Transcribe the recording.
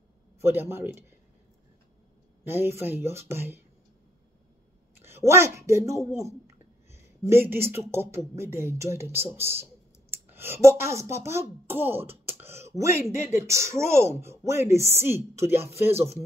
for their marriage. Na Ifeanyi just kpai. Why? They no want make these two couple make they enjoy themselves. But as Baba God, when they the throne, when they see to the affairs of